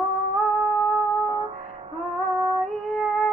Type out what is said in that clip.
Oh, yeah.